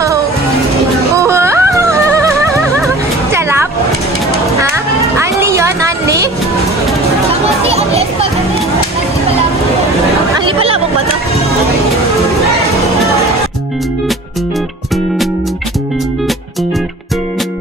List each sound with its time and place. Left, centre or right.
1.1 s music: centre
5.2 s a sound: centre
7.6 s children playing: centre